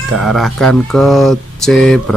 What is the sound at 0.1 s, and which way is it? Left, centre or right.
Speech, centre.